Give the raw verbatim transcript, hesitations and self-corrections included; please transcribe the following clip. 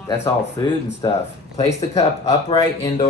That's all food and stuff. Place the cup upright indoor.